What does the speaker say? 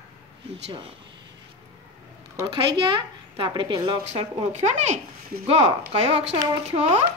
જ. ઓળખાઈ ગયા? તો આપણે પહેલો અક્ષર ઓળખ્યો ને? ગ. કયો અક્ષર ઓળખ્યો?